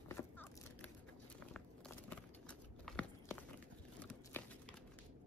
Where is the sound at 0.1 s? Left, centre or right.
Centre.